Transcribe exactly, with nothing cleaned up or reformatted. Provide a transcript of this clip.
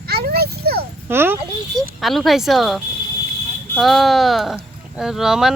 আলু খাইছো? হুম, আলু খাইছ? ও রমান।